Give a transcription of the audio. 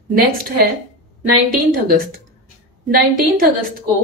Next है 19 अगस्त। 19 अगस्त को